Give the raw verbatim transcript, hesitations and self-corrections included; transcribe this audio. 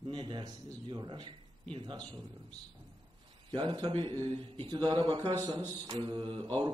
Ne dersiniz diyorlar. Bir daha soruyorum size. Yani tabii e, iktidara bakarsanız e, Avrupa